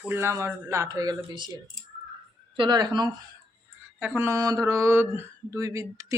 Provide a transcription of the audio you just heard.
খুললাম আর লাট হয়ে গেল বেশি আর কি। চলো, আর এখনও ধরো 2 3।